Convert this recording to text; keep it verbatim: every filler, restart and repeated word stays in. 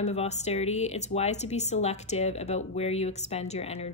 Of austerity, it's wise to be selective about where you expend your energy.